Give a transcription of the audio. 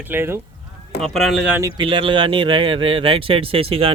లేదు. అప్రాన్లు కానీ, పిల్లర్లు కానీ, రైట్ సైడ్ చేసి కానీ.